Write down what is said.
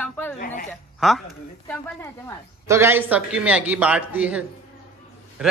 हाँ, तो गाइस सबकी मैगी बांट दी है।